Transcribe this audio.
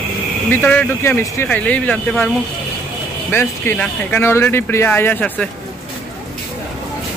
ভিতরে ঢুকিয়া মিষ্টি খাইলেই জানতে পারবো বেস্ট কি না। এখানে অলরেডি প্রিয়া আয়াস আছে।